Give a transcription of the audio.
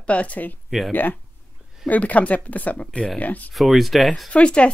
Bertie. Yeah. Yeah. Who becomes Edward the Seventh. Yeah. Yes. For his death? For his death.